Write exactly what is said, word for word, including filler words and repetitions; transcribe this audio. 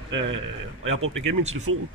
Øh, og jeg har brugt det gennem min telefon.